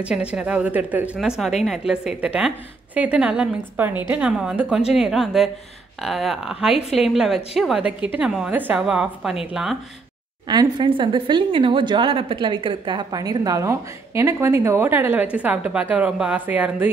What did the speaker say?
சின்ன சின்னதாக உதுத்து எடுத்து வச்சுருந்தேன். ஸோ அதையும் நான் இதில் சேர்த்துட்டேன். சேர்த்து நல்லா மிக்ஸ் பண்ணிவிட்டு நம்ம வந்து கொஞ்ச நேரம் அந்த ஹை ஃப்ளேமில் வச்சு வதக்கிட்டு நம்ம வந்து ஸ்டவ்வை ஆஃப் பண்ணிடலாம். அண்ட் ஃப்ரெண்ட்ஸ், அந்த ஃபில்லிங் என்னவோ ஜோள ரப்பத்தில் வைக்கிறதுக்காக பண்ணியிருந்தாலும் எனக்கு வந்து இந்த ஓட்டாடலை வச்சு சாப்பிட்டு பார்க்க ரொம்ப ஆசையாக இருந்து.